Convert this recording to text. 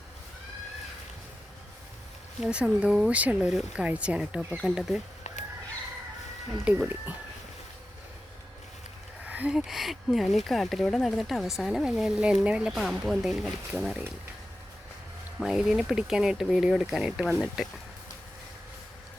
നല്ല സന്തോഷമുള്ളൊരു കാഴ്ചയാണ് കേട്ടോ അപ്പോൾ കണ്ടത്. അടിപൊളി. ഞാൻ ഈ കാട്ടിലൂടെ നടന്നിട്ട് അവസാനം എന്നെ വല്ല പാമ്പോ എന്തെങ്കിലും കടിക്കുമോ അറിയില്ല. മയിലിനെ പിടിക്കാനായിട്ട് വീഡിയോ എടുക്കാനായിട്ട് വന്നിട്ട്.